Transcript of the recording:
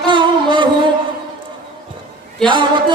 কওমাহু। কিয়ামতের।